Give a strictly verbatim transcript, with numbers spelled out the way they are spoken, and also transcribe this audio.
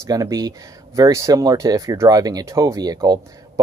Gonna be very similar to if you're driving a tow vehicle.